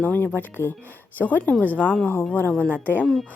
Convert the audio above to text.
Шановні батьки, сьогодні ми з вами говоримо на тему.